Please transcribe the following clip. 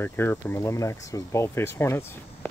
Eric here from Eliminex with Bald-Faced Hornets.